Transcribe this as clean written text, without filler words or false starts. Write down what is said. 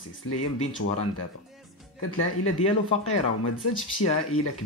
اللي هي مدينة وهران دابا. كانت العائلة ديالو فقيرة وما تزادش في شي عائلة.